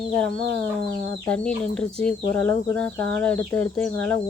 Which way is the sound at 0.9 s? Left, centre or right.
Centre.